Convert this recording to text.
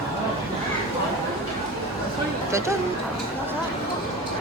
짜잔.